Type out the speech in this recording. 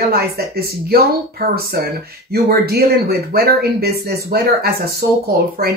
Realize that this young person you were dealing with, whether in business, whether as a so-called friend,